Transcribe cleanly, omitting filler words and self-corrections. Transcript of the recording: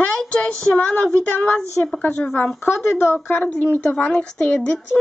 Hej, cześć, siemano, witam was. Dzisiaj pokażę wam kody do kart limitowanych z tej edycji.